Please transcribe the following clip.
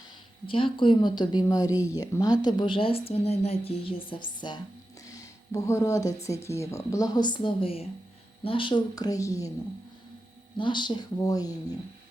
Дякуємо Тобі, Маріє, Мати Божественної надії за все. Богородице Діво, благослови нашу Україну, наших воїнів.